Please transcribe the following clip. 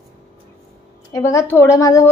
हे बघा, थोडं माझं.